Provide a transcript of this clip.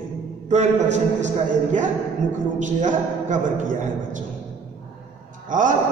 12% इसका एरिया मुख्य रूप से यह कवर किया है बच्चों। और।